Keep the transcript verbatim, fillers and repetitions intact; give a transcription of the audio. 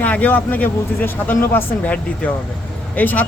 আগেও আপনাকে বলছি যে সাতান্ন পার্সেন্ট ভ্যাট দিতে হবে। এই সাত।